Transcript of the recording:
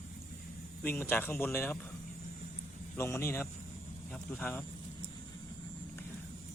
วิ่งมาจากข้างบนเลยนะครับ ลงมานี่นะครับ ครับดูทางครับ